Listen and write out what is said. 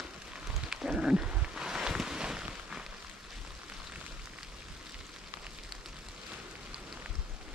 Darn.